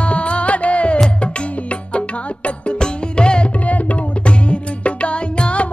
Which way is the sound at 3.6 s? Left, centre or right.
Left.